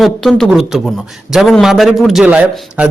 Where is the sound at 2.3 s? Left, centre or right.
Centre.